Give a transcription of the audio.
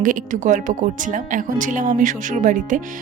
একটু গল্প করছিলাম। এখন ছিলাম আমি শ্বশুর বাড়িতে।